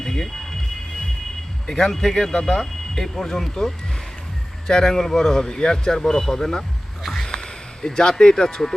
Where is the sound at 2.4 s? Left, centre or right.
Centre.